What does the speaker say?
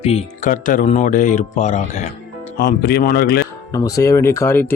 கர்த்தர் உன்னோடே இருப்பாராக. ஆம் பிரியமானவர்களே, நம்ம செய்ய வேண்டிய காரியத்தை.